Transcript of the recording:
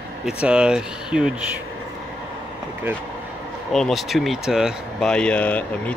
It's a huge, like almost 2 meter by a